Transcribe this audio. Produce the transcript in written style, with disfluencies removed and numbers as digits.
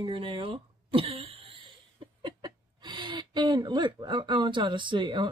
Fingernail. And look, I want y'all to see.